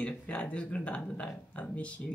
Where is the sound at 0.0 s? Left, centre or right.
Centre.